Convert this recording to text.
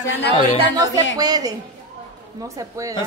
Ahorita no se puede. No se puede.